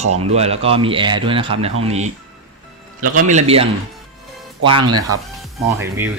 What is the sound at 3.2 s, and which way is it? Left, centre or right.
Speech, right.